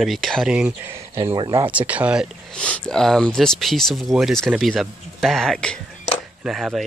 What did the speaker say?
To be cutting and where not to cut. This piece of wood is going to be the back, and I have a